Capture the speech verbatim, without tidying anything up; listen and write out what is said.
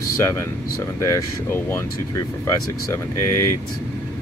Seven, seven dash oh one, two, three, four, five, six, seven, eight.